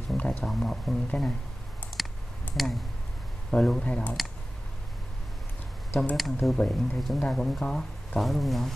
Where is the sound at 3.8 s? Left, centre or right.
Centre.